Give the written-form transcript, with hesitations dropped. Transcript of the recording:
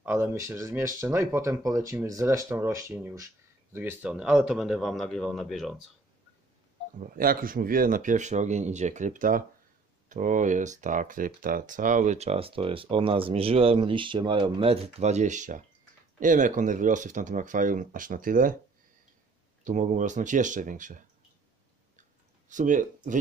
Ale myślę, że zmieszczę. No i potem polecimy z resztą roślin już z drugiej strony, ale to będę Wam nagrywał na bieżąco. Jak już mówiłem, na pierwszy ogień idzie krypta. To jest ta krypta. Cały czas to jest ona. Zmierzyłem, liście mają 1,20 m. Nie wiem, jak one wyrosły w tamtym akwarium aż na tyle. Tu mogą rosnąć jeszcze większe. W sumie.